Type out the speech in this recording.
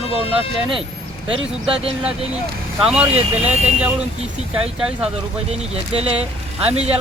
अनुभव नसल्याने तरीसुद्धा त्यांना त्यांनी कामावर घेतलेले आहे. त्यांच्याकडून 30-30, 40-40 हजार रुपये त्यांनी घेतलेले आहे. आम्ही ज्याला.